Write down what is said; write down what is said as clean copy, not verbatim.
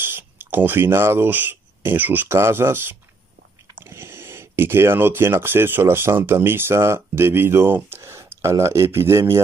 Confinados en sus casas y que ya no tienen acceso a la Santa Misa debido a la epidemia.